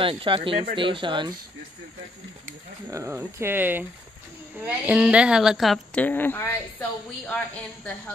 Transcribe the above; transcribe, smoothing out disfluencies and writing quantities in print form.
Tracking station. Okay. In the helicopter. All right, so we are in the